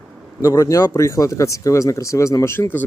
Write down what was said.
Доброго дня, приїхала така цікавезна, красивезна машинка за